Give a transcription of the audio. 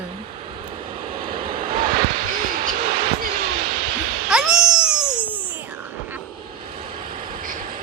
아니!